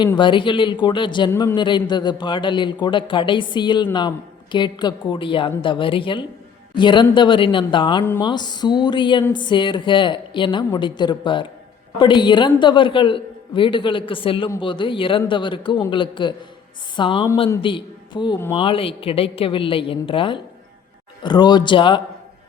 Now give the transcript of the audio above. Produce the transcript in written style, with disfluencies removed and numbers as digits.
வரிகளில் கூட, ஜென்மம் நிறைந்தது பாடலில் கூட கடைசியில் நாம் கேட்கக்கூடிய அந்த வரிகள், இறந்தவரின் அந்த ஆன்மா சூரியன் சேர்க என முடித்திருப்பார். அப்படி இறந்தவர்கள் வீடுகளுக்கு செல்லும்போது இறந்தவருக்கு உங்களுக்கு சாமந்தி பூ மாலை கிடைக்கவில்லை என்றால் ரோஜா.